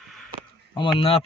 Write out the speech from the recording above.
Ama ne yap?